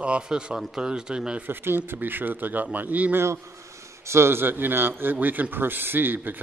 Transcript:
Office on Thursday, May 15th, to be sure that they got my email so that, you know, we can proceed, because.